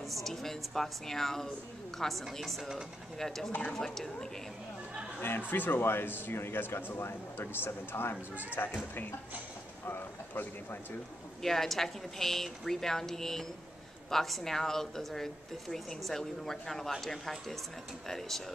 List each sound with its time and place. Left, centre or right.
0.0 s a woman's voice: centre
5.5 s speech: left
9.8 s a sound: left
11.4 s speech: centre